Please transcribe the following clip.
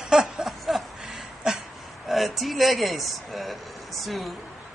Ti leges su.